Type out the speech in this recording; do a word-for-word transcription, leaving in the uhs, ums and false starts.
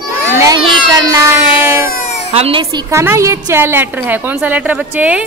नहीं करना है। हमने सीखा ना, ये च लेटर है। कौन सा लेटर बच्चे?